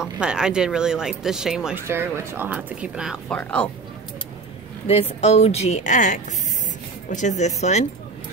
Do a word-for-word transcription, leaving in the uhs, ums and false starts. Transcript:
But I did really like the Shea Moisture, which I'll have to keep an eye out for. Oh, this O G X, which is this one.